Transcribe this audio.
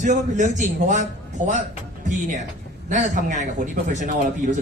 เชื่อว่าเป็นเรื่องจริง เพราะว่าพีเนี่ยน่าจะทำงานกับคนที่ professional แล้วพีรู้สึก